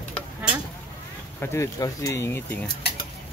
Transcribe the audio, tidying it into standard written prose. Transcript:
ฮะ เขาชื่ออย่างนี้จริงอะ